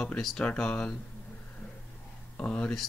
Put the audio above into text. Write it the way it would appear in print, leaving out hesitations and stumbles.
Restart all,